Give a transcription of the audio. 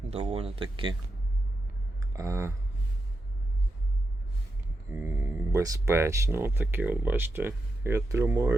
Доволі таки безпечно. Такі от, бачите, я тримаю.